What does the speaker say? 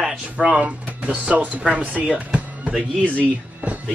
Patch from the Sole Supremacy, the Yeezy.